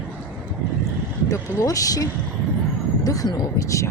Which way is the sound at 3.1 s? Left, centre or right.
Left.